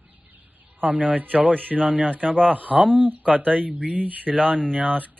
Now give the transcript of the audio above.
हमने कहा चलो शिलान्यास कैंप, हम कतई भी शिलान्यास।